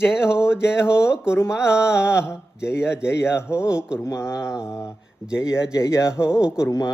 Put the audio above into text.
జయ హో జయ హో కుర్మా, జయ జయ హో కుర్మా, జయ జయ హో కుర్మా.